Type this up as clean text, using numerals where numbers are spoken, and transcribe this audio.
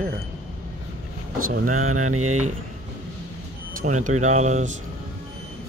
Here. So $9.98, $23.